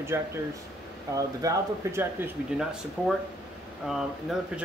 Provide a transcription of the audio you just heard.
Projectors. The Valva projectors we do not support. Another projector.